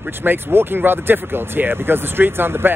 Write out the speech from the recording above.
Which makes walking rather difficult here because the streets aren't the best.